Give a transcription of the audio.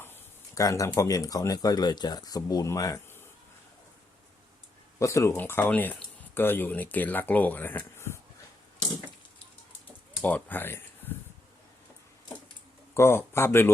การทำความเย็นเขาเนี่ยก็เลยจะสมบูรณ์มาก วัสดุของเขาเนี่ยก็อยู่ในเกณฑ์รักโลกนะฮะ ปลอดภัย ก็ภาพโดยรวม